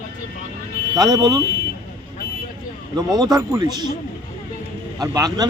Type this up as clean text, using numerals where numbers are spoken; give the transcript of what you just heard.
তাহলে বলুন, এটা মমতার পুলিশ। আর বাগনান।